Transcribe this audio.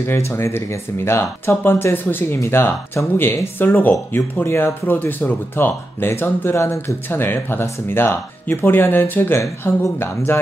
전해드리겠습니다. 첫 번째 소식입니다. 정국이 솔로곡 유포리아 프로듀서로부터 레전드라는 극찬을 받았습니다. 유포리아는 최근 한국 남자